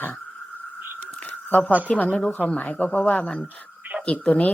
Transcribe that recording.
ค่ะ พอที่มันไม่รู้ความหมายก็เพราะว่ามัน จิตตัวนี้